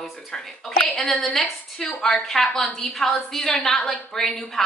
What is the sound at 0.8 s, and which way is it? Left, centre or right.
Speech, left.